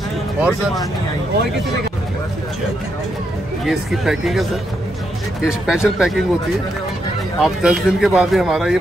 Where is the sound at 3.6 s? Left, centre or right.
Centre.